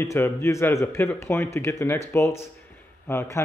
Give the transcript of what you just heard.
To use that as a pivot point to get the next bolts kind